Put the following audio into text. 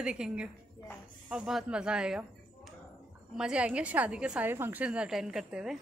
दिखेंगे और बहुत मज़ा आएगा, मज़े आएंगे शादी के सारे फंक्शंस अटेंड करते हुए।